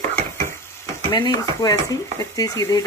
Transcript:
मैंने इसको ऐसे ही कच्चे सीधे।